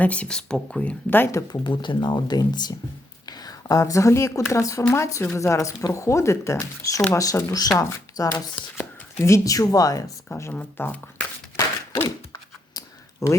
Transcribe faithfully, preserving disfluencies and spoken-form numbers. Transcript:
Всі в спокої. Дайте побути наодинці. А взагалі, яку трансформацію ви зараз проходите, що ваша душа зараз відчуває, скажімо так. Ой.